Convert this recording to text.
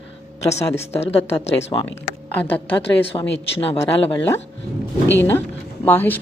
ప్రసాదిస్తారు దత్తాత్రేయ స్వామి. ఆ దత్తాత్రేయ స్వామి ఇచ్చిన వరాల వల్ల ఈయన.